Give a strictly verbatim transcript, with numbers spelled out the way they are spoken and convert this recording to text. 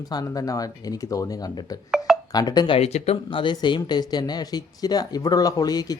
സാധനം തന്നെ എനിക്ക് തോന്നി കണ്ടിട്ട്. കണ്ടിട്ടും കഴിച്ചിട്ടും അതേ സെയിം ടേസ്റ്റ് തന്നെ. പക്ഷേ ഇച്ചിരി ഇവിടെയുള്ള ഹോളിഗയ്ക്ക്.